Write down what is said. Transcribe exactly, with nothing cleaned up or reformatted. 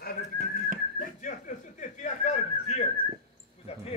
Ah, nu te gândi. Băi, trebuie să te fii a cargo, eu.